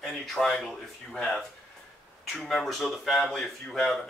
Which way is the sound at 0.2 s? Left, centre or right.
Centre.